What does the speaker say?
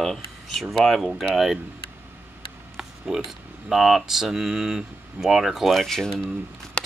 Survival guide with knots and water collection and